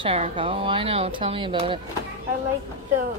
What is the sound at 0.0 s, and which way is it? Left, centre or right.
A woman's voice, centre.